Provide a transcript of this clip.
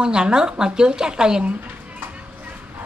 Nhà nước mà chưa trả tiền.